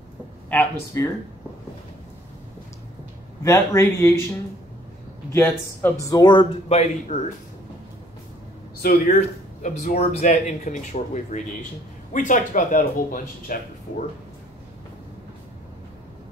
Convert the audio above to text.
Atmosphere. That radiation gets absorbed by the Earth. So the Earth absorbs that incoming shortwave radiation. We talked about that a whole bunch in chapter 4.